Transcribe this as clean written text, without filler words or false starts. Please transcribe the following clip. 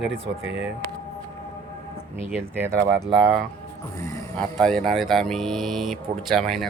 घरीच होते. मी गेलते हैदराबादला. आता येणार आहेत आम्ही पुढच्या महिन्यात.